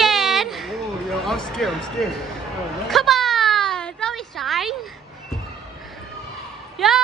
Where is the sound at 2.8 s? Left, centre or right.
Centre.